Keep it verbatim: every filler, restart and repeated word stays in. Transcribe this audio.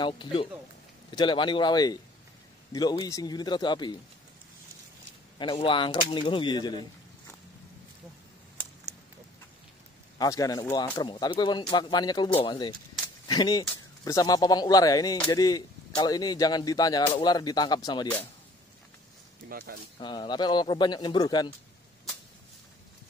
Aku gila. Jajal lek wani ora wae. Delok kuwi sing unit rada apik. Enek ula angkrem ning kono piye jane. Awas kan enek ula angkrem. Tapi kowe wani nyekel ula maksudnya. Ini bersama pawang ular ya. Ini jadi kalau ini jangan ditanya, kalau ular ditangkap sama dia. Dimakan. Nah, tapi kalau korban nyembur kan.